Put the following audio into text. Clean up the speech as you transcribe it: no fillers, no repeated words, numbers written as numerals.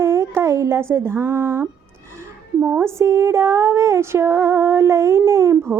કૈલાસ ધામ. મોસીડા વેશ લઈને.